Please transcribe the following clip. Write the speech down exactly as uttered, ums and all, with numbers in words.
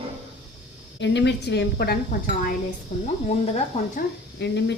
ఎండుమిర్చి వేపుకోవడానికి కొంచెం ఆయిల్ వేసుకుందాం. ముందుగా కొంచెం ఎండుమిర్చి.